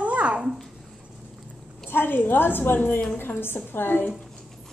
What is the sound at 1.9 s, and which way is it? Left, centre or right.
A woman's voice, left.